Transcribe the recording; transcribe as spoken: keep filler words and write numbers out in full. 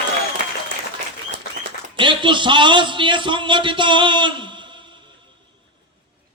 একটু সাহস নিয়ে সংগঠিত হন।